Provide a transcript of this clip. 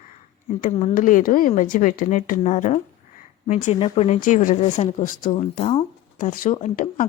ఇంతకు ముందు లేదు, ఈ మధ్య పెట్టినట్టున్నారు. మేము చిన్నప్పటి నుంచి ఈ ప్రదేశానికి వస్తూ ఉంటాం తరచూ. అంటే మాకు.